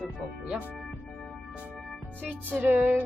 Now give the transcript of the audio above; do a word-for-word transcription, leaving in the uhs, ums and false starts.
거고요. 스위치를.